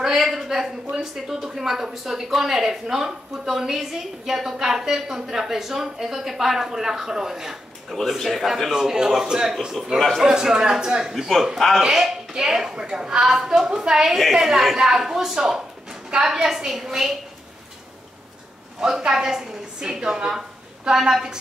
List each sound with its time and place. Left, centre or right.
0.0 s a sound: centre
0.9 s a woman's voice: centre
11.5 s a woman's voice: centre
11.9 s a woman's voice: centre
14.1 s a woman's voice: centre
18.8 s a woman's voice: centre